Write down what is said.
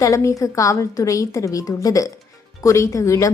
தலைமையக காவல்துறை தெரிவித்துள்ளது. குறித்த இளம்